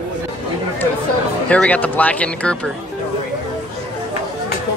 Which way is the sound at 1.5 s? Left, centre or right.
Centre.